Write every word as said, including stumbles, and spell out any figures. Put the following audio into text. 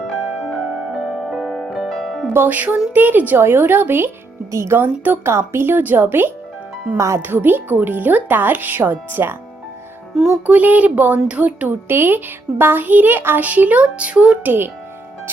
বসন্তের জয়রবে দিগন্ত কাঁপিল যবে, মাধবী করিল তার শয্যা। মুকুলের বন্ধ টুটে বাহিরে আসিল ছুটে।